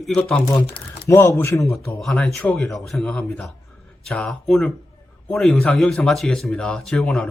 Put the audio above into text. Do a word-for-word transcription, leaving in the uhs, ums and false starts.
이것도 한번 모아보시는 것도 하나의 추억이라고 생각합니다. 자, 오늘 오늘 영상 여기서 마치겠습니다. 즐거운 하루.